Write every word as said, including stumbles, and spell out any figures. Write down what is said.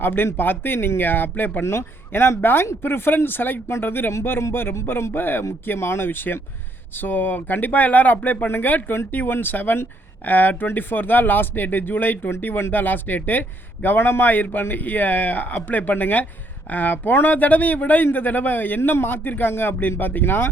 அப்படின்னு பார்த்து நீங்கள் அப்ளை பண்ணணும். ஏன்னா bank preference select பண்ணுறது ரொம்ப ரொம்ப ரொம்ப ரொம்ப முக்கியமான விஷயம். ஸோ கண்டிப்பாக எல்லோரும் அப்ளை பண்ணுங்கள். Twenty one seven twenty four தான் last date. July twenty one தான் லாஸ்ட் டேட்டு. கவனமாக இது பண்ணி அப்ளை பண்ணுங்கள். போன தடவையை விட இந்த தடவை என்ன மாற்றிருக்காங்க அப்படின்னு பார்த்தீங்கன்னா.